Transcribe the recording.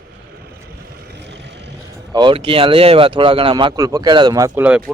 હોડકી અહીંયા લઈ આવ્યા, થોડા ઘણા માકુલ પકડ્યા તો માકુલ હવે.